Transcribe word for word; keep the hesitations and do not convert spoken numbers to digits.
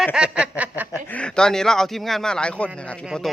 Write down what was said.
ตอนนี้เราเอาทีมงานมาหลายคนนะครับพี่พอโต